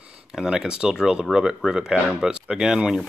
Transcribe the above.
And then I can still drill the rivet pattern. But again, when you're